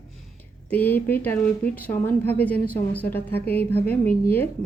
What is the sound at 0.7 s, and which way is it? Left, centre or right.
Speech, centre.